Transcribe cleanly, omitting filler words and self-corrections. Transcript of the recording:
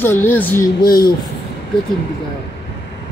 A lazy way of getting the.